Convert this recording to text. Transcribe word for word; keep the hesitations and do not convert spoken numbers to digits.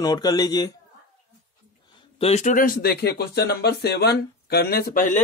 Note कर लीजिए। तो स्टूडेंट्स देखिए, question number seven करने से पहले।